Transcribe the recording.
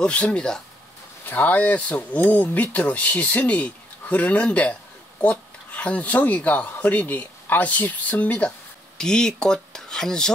없습니다. 좌에서 우 밑으로 시선이 흐르는데 꽃 한 송이가 흐리니 아쉽습니다. 뒤꽃 한